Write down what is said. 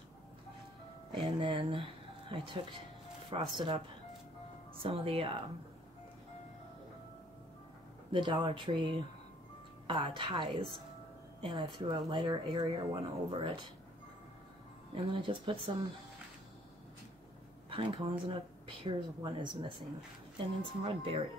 And then I frosted up some of the Dollar Tree ties, and I threw a lighter, airier one over it. And then I just put some pine cones, and it appears one is missing. And then some red berries.